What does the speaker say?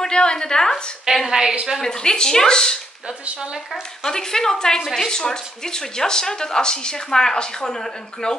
Model inderdaad. En hij is wel met ritsjes. Dat is wel lekker. Want ik vind altijd met dit soort jassen, dat als hij zeg maar, als hij gewoon een knoop